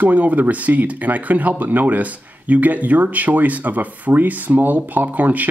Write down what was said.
Going over the receipt, and I couldn't help but notice you get your choice of a free small popcorn chip.